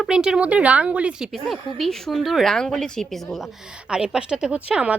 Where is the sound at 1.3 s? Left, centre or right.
Centre.